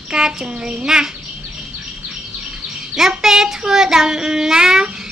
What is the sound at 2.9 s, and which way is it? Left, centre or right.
Child singing, centre.